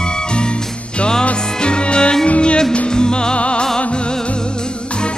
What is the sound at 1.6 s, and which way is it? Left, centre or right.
Music, left.